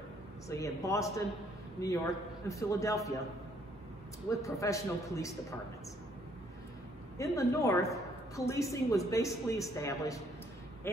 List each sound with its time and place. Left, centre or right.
0.5 s a woman's voice: centre
2.4 s a woman's voice: centre
4.3 s a woman's voice: centre
7.2 s a woman's voice: centre